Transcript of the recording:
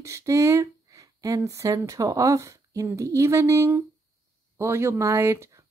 Each day and send her off in the evening, or you might